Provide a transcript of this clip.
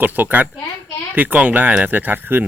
กดโฟกัส ที่กล้องได้นะจะชัดขึ้น